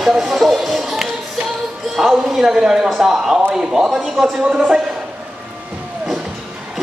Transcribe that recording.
ただきましょう。さあ、海に投げられました青いボートにご注目ください。